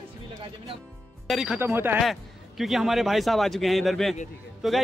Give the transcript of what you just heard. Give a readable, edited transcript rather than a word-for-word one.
ही खत्म होता है क्योंकि हमारे भाई साहब आ चुके हैं इधर पे। तो।